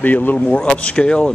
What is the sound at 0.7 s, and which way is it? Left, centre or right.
Speech, left.